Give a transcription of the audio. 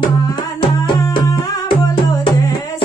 माना, बोलो जय।